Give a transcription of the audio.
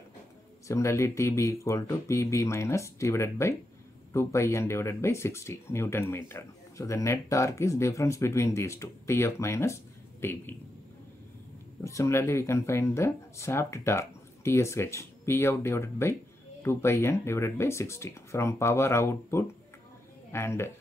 Similarly, TB equal to PB minus divided by 2 pi n divided by 60 Newton meter. So the net torque is difference between these two, TF minus TB. Similarly, we can find the shaft torque, TSH, P out divided by 2 pi n divided by 60. From power output and